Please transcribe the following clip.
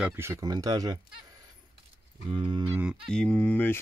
Pisze komentarze. I myślę,